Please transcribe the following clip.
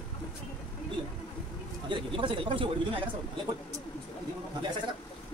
ये देखिए, ये पकड़, वीडियो में आएगा ना सब। ये खोल। हाँ, ऐसा ऐसा।